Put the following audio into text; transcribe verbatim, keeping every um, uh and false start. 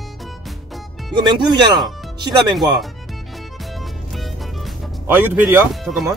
이거 명품이잖아. 신라면과. 아, 이것도 벨이야? 잠깐만.